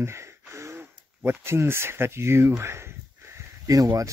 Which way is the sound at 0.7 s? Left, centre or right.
Right.